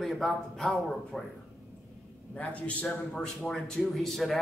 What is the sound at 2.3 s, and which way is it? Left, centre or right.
Speech, centre.